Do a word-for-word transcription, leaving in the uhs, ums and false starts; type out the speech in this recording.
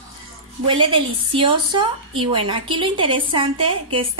Huele delicioso y bueno, aquí lo interesante que está.